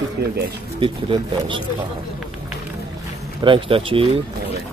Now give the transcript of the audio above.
Bir krel dəyişib. Bir krel dəyişib. Aha. Rəngdəki?